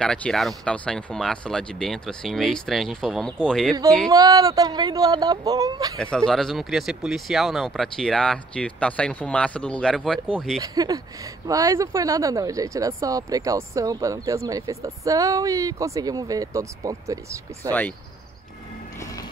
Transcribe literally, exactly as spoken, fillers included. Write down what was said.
Caras tiraram que tava saindo fumaça lá de dentro, assim, meio estranho. A gente falou: "Vamos correr", porque... Mano, tamo bem do lado da bomba. Essas horas eu não queria ser policial, não, pra tirar, de tá saindo fumaça do lugar, eu vou é correr. Mas não foi nada não, gente. Era só precaução pra não ter as manifestações e conseguimos ver todos os pontos turísticos. Isso, Isso aí.